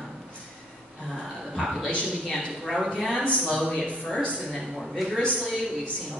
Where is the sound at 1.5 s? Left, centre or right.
Centre.